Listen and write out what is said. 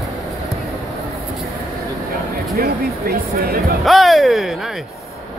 We will be facing. Hey, nice.